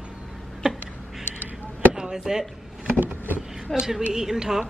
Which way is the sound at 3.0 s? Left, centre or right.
Right.